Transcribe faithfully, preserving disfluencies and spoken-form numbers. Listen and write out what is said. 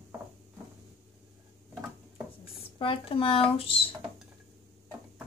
So spread them out.